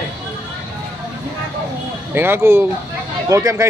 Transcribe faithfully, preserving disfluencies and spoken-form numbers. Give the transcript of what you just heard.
另外阁有五点开。